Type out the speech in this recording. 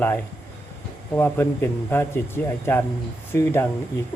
ลาย เพราะว่าเพิ่นเป็นพระเกจิอาจารย์ชื่อดังอีก